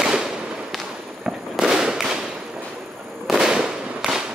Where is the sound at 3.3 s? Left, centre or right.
Centre.